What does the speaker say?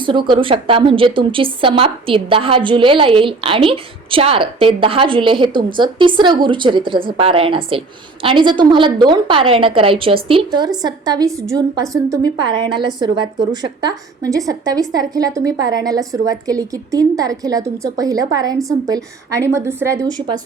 सुरू करू शकता. म्हणजे तुमची समाप्ती 10 जुलैला येईल आणि 4 ते 10 जुलै हे तुमचं तिसरं गुरुचरित्राचं पारायण असेल. आणि जर तुम्हाला दोन पारायणं करायची असतील तर 27 जूनपासून तुम्ही पारायणाला सुरुवात करू शकता. म्हणजे 27 तारखेला तुम्ही पारायणाला सुरुवात केली की 3 तारखेला तुमचं पहिलं पारायण संपेल आणि मग दुसऱ्या दिवशीपासून.